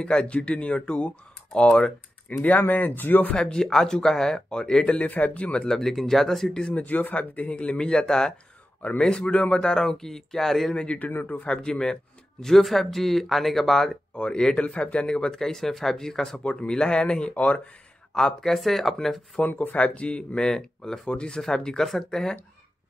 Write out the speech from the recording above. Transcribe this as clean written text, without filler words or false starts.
का GT Neo 2 और India में जियो 5G आ चुका है और एयरटेल 5G मतलब, लेकिन ज़्यादा सिटीज़ में जियो 5G देखने के लिए मिल जाता है। और मैं इस वीडियो में बता रहा हूँ कि क्या Realme GT Neo 2 5G में जियो 5G आने के बाद और एयरटेल 5G आने के बाद क्या इसमें 5G का सपोर्ट मिला है या नहीं, और आप कैसे अपने फ़ोन को 5G में मतलब 4G से 5G कर सकते हैं।